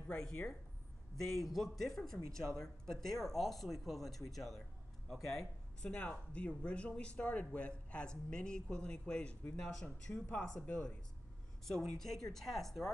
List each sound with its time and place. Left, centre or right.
0.1 s speech: centre
1.1 s speech: centre
5.8 s speech: centre